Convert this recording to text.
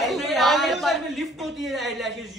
Lift होती है eyelashes.